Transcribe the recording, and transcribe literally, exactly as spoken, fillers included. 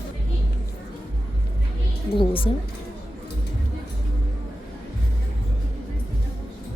Блузи.